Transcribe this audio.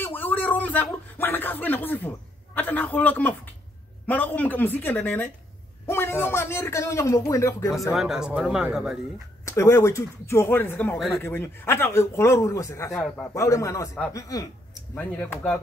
Ulera omusakhulu, mwanakasi wena khusifuba. Ata nakholola kamafuki. Mala musikenda nenaye. Omwene niye Omuamerika niye wenya khuendelea khukenda. Wase wandase, balomanga bali. Ewewe, chokholelesa kamakhuwa kenako ewenywe. Ata khola ori wase rasi. Wawule mwana wase. Manyile kuka.